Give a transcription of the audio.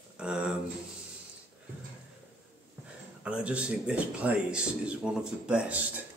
And I just think this place is one of the best.